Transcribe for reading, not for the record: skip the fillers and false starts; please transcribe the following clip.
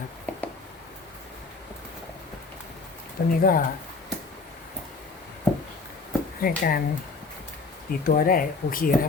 ตัวนี้ก็ ให้การ ดีดตัวได้โอเคนะครับ